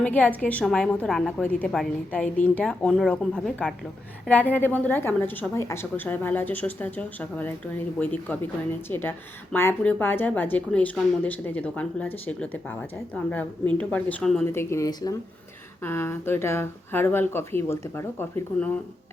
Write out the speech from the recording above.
স্বামীকে আজকে সময় মতো রান্না করে দিতে পারিনি, তাই দিনটা অন্যরকমভাবে কাটলো। রাধে রাধে বন্ধুরা, কেমন আছো সবাই? আশা করি সবাই ভালো আছো, সুস্থ আছো। সকালবেলা একটুখানি বৈদিক কফি করে নিচ্ছি। এটা মায়াপুরে পাওয়া যায় বা যে কোনো ইস্কন মন্দিরের সাথে যে দোকানগুলো আছে সেগুলোতে পাওয়া যায়। তো আমরা Minto park ISKCON মন্দির থেকে কিনে নিয়েছিলাম। তো এটা হার্বাল কফি বলতে পারো। কফির কোনো